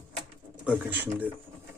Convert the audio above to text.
Bakın şimdi.